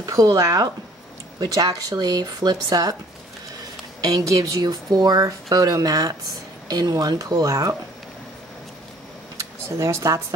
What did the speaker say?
Pull out, which actually flips up and gives you 4 Photomats in one pull out. So that's the